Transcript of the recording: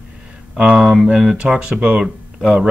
And it talks about